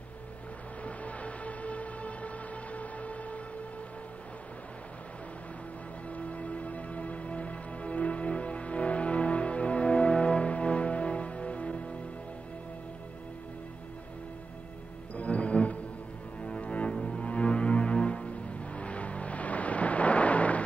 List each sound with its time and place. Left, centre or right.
0.8 s a sound: left
6.0 s music: left
15.1 s music: left